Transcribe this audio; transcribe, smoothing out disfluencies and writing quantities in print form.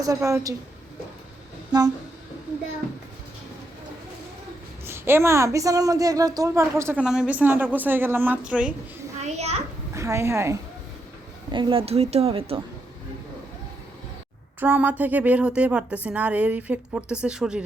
পাউরুটি নাও। এ মা, বিছানার মধ্যে এগুলো তোল পার করছো কেন? আমি বিছানাটা গুছাই গেলাম মাত্রই। হাই হাই, এগুলা ধুইতে হবে তো। ট্রমা থেকে বের হতেই পারতেছি না, আর এর ইফেক্ট পড়তেছে শরীরে।